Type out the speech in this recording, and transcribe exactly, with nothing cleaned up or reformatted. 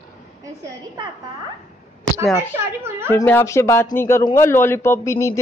Sorry पापा। मैं आप सॉरी बोलो। फिर मैं आपसे बात नहीं करूंगा, लॉलीपॉप भी नहीं।